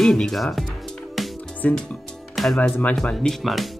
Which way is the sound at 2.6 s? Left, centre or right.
Left.